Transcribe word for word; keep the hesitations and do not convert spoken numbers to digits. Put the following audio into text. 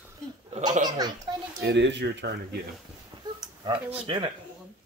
Is it my turn again? It is your turn again. All right, spin it.